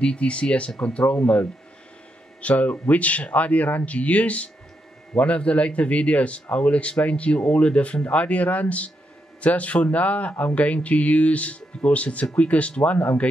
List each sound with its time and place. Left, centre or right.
0.0 s a man's voice: left
2.4 s a man's voice: left